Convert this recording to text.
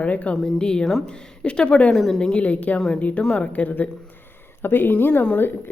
Comment ചെയ്യണം. ഇഷ്ടപ്പെടുകയാണെന്നുണ്ടെങ്കിൽ like ചെയ്യാൻ വേണ്ടിയിട്ട് മറക്കരുത്. അപ്പോൾ ഇനി നമ്മൾ